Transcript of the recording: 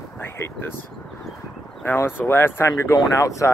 I hate this. Now, it's the last time you're going outside.